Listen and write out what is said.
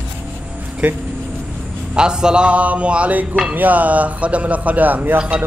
Oke. Assalamualaikum ya khadam khadam ya khadam.